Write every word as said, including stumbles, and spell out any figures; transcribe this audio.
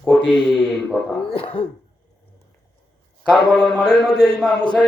কঠিন কথা। কারবালার মাঠের মধ্যে ইমাম হুসাইন।